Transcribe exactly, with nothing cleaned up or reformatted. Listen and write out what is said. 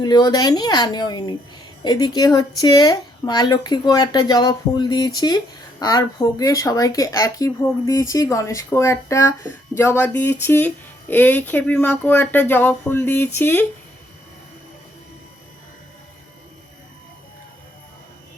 তুলেও দেয়নি, আনেও নি। এদিকে হচ্ছে মা লক্ষ্মীকেও একটা জবা ফুল দিয়েছি, আর ভোগে সবাইকে একই ভোগ দিয়েছি। গণেশকেও একটা জবা দিয়েছি, এই খেপিমাকেও একটা জবা ফুল দিয়েছি।